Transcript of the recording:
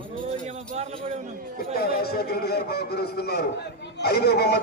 రాజశేఖర రెడ్డి గారు బహుకరిస్తున్నారు. ఐదో బొమ్మ.